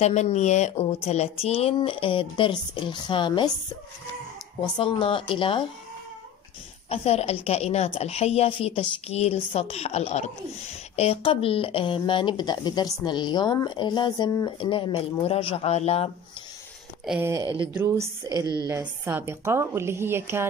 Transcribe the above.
38، الدرس الخامس. وصلنا إلى أثر الكائنات الحية في تشكيل سطح الأرض. قبل ما نبدأ بدرسنا اليوم لازم نعمل مراجعة للدروس السابقة واللي هي كانت.